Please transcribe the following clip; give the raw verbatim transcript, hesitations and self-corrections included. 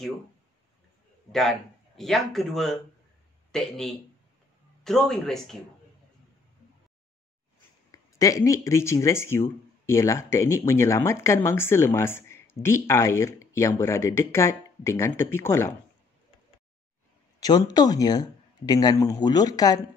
Dan yang kedua, teknik throwing rescue. Teknik reaching rescue ialah teknik menyelamatkan mangsa lemas di air yang berada dekat dengan tepi kolam. Contohnya, dengan menghulurkan.